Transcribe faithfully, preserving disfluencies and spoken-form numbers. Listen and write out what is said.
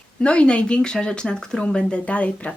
No i największa rzecz, nad którą będę dalej pracować,